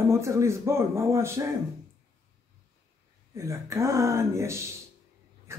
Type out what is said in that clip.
למה הוא צריך לסבול? מה הוא אשם? אלא כאן יש...